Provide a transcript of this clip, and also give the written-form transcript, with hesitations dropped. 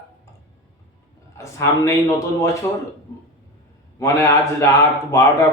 সামনেই নতুন বছর, মানে আজ রাত 12টার।